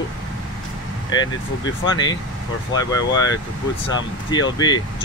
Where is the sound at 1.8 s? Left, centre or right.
Centre.